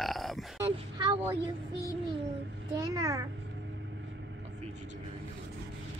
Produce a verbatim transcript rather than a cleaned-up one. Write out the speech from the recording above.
And how will you feed me dinner? I'll feed you dinner in your room.